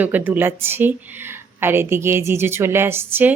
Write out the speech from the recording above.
ওকে দুলাচ্ছি। আর এদিকে জিজু চলে আসছে।